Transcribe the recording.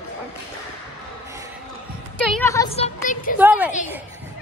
Do you have something to say?